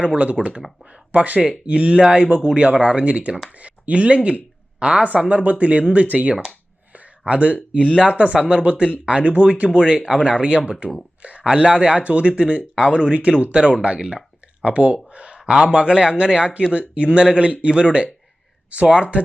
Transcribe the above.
ഉള്ളത് കൊടുക്കണം. പക്ഷേ ഇല്ലായ്മ കൂടി അവർ അറിഞ്ഞിരിക്കണം. ഇല്ലെങ്കിൽ ആ സന്ദർഭത്തിൽ എന്ത് ചെയ്യണം? അത് ഇല്ലാത്ത സന്ദർഭത്തിൽ അനുഭവിക്കുമ്പോഴേ അവൻ അറിയാൻ പറ്റുള്ളൂ. അല്ലാതെ ആ ചോദ്യത്തിന് അവൻ ഒരിക്കലും ഉത്തരവുണ്ടാകില്ല. അപ്പോൾ ആ മകളെ അങ്ങനെ ആക്കിയത് ഇന്നലകളിൽ ഇവരുടെ സ്വാർത്ഥ.